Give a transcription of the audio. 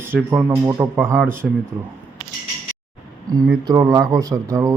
શ્રીફળનો મોટો પહાડ છે મિત્રો. મિત્રો, લાખો શ્રદ્ધાળુઓ.